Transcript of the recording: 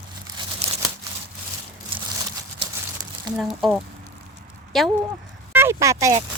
กำลังออก เจ้าไอ้ป่าแตก